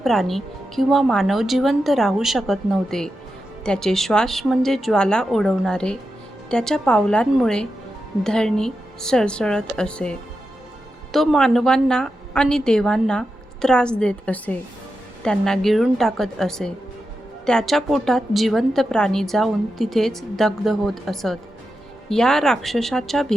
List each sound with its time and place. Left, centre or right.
0.0 s a woman's voice: centre